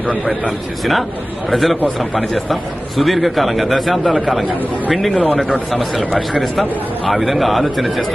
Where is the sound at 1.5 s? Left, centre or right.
Centre.